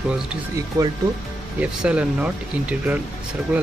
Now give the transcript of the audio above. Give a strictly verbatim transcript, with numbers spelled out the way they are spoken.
Closed is equal to epsilon naught integral circular.